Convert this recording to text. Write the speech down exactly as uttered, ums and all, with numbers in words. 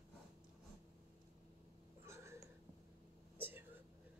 Two.